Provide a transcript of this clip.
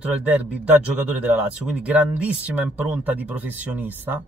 Del derby da giocatore della Lazio, quindi grandissima impronta di professionista.